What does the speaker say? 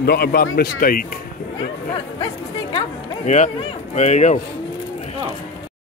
Not a bad mistake. That's the best mistake I've ever made. Yeah, there you go. Oh.